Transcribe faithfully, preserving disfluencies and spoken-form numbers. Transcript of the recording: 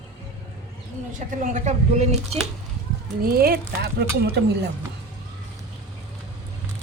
নুনের সাথে লঙ্কাটা ডলে নিচ্ছি, নিয়ে তারপরে কুমড়োটা মিলাবো।